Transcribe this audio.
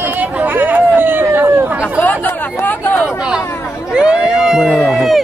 La foto, la foto. Voy abajo.